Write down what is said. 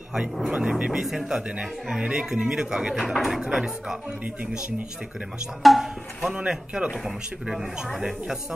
はい、今ね、ベビーセンターでね、レイ君にミルクあげてたらね、クラリスがグリーティングしに来てくれました。他のね、キャラとかも来てくれるんでしょうかね。キャスさん。